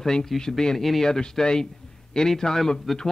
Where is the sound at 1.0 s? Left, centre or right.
Centre.